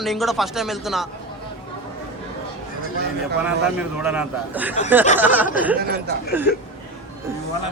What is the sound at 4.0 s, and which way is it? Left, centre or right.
Speech, centre.